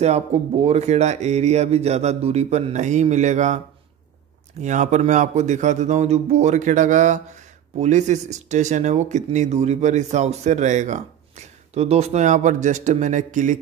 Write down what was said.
आपको बोरखेड़ा एरिया भी ज़्यादा दूरी पर नहीं मिलेगा। यहाँ पर मैं आपको दिखा देता हूँ जो बोरखेड़ा का पुलिस स्टेशन है वो कितनी दूरी पर इस हाउस से रहेगा। तो दोस्तों यहाँ पर जस्ट मैंने क्लिक